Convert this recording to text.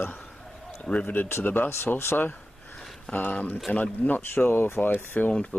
Riveted to the bus also, and I'm not sure if I filmed